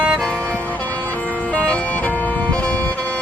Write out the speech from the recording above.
(no speech)